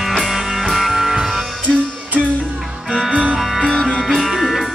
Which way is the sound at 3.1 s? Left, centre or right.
Right.